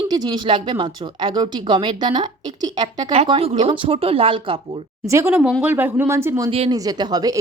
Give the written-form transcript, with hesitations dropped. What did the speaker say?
তিনটি জিনিস লাগবে মাত্র: 11টি গমের দানা, একটি 1 টাকার কয়েন এবং ছোট লাল কাপড়। যে কোনো মঙ্গলবার হনুমানজির মন্দিরে নিয়ে যেতে হবে।